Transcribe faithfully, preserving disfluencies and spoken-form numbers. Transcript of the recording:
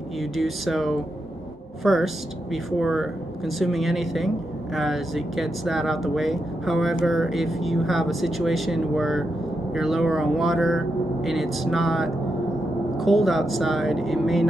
You do so first before consuming anything, as it gets that out the way. However, if you have a situation where you're lower on water and it's not cold outside, it may